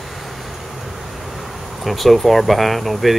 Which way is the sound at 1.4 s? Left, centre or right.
Centre.